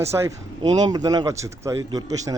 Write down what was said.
Sahip 10-11 tane kaçırdık dayı. 4-5 tane.